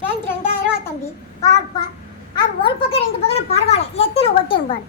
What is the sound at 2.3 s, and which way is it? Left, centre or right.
A child's voice, centre.